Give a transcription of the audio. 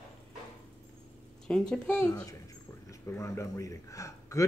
Change the page. I'll change it for you, just but when I'm done reading. Good.